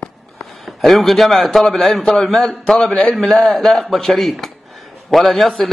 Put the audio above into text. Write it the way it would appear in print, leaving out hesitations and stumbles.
هل يمكن جمع طلب العلم طلب المال؟ طلب العلم لا يقبل شريك، ولن يصل.